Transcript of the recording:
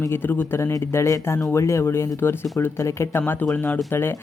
ತಿರುಗುತ್ತರ ನೀಡಿದ್ದಾಳೆ. ತಾನು ಒಳ್ಳೆಯವಳು ಎಂದು ತೋರಿಸಿಕೊಳ್ಳುತ್ತಲೇ ಕೆಟ್ಟ ಮಾತುಗಳನ್ನು ಆಡುತ್ತಾಳೆ.